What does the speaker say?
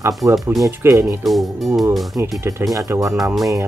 abu-abunya juga ya nih tuh. Nih di dadanya ada warna merah.